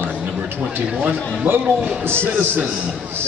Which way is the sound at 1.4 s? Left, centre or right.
Right.